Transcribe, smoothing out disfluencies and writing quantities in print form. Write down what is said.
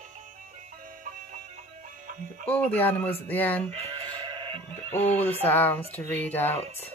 All the animals at the end, all the sounds to read out.